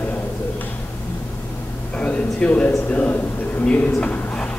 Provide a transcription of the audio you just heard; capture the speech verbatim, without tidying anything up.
So, uh, until that's done, the community.